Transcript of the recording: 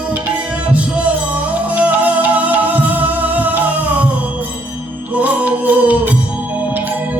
তুমি এসো গো।